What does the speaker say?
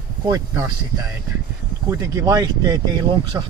Koittaa sitä. Et kuitenkin vaihteet ei lonksahtanut.